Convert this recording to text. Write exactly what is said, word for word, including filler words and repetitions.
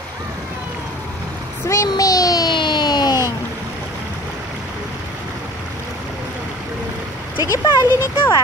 Swimming! Sige pa, halin ikaw ah.